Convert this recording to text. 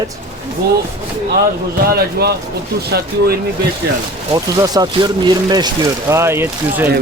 Bu az güzel acaba 30 satıyor, 25 lira. 30'a satıyorum, 25 diyor. Gayet güzel.